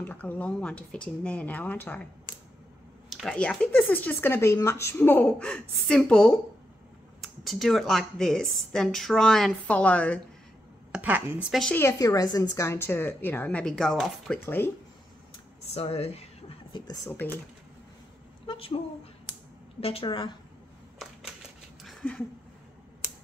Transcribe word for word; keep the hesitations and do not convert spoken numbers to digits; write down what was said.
Like a long one to fit in there now, aren't I? But yeah, I think this is just gonna be much more simple to do it like this than try and follow a pattern, especially if your resin's going to, you know, maybe go off quickly. So I think this will be much more better.